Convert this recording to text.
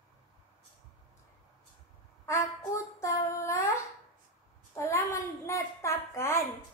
Aku telah menetapkan.